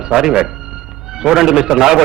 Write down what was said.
Sorry madam. చూడండి mister Nagabhushanam.